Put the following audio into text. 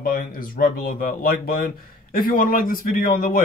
Button is right below that like button. If you want to like this video on the way.